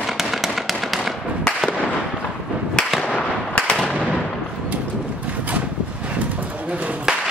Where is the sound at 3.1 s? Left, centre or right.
Left.